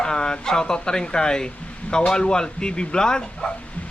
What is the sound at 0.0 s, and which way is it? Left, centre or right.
Speech, centre.